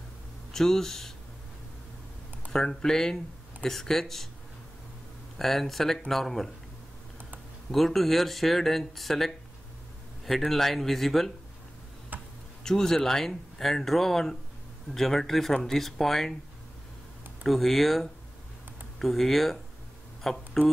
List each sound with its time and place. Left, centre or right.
0.5 s speech: centre
2.5 s speech: centre
5.4 s speech: centre
7.7 s speech: centre
12.1 s tick-tock: right
12.6 s speech: centre
17.5 s speech: centre